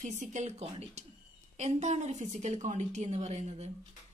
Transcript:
Physical quantity. എന്താണ് ഒരു physical quantity എന്ന് പറയുന്നത്?